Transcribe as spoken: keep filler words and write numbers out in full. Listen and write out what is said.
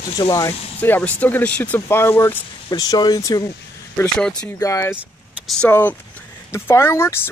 Of July. So yeah, we're still gonna shoot some fireworks. I'm gonna show you to, I'm gonna show it to you guys. So the fireworks.